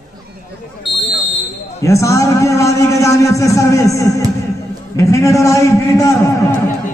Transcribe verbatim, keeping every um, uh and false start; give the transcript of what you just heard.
यसार के वाली के जानिब से सर्विस, डिफेंडर और राइट हैंडर।